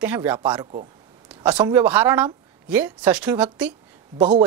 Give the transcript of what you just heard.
हैं व्यापार को। असंव्यवहाराणाम ये षष्ठी विभक्ति बहुवचन।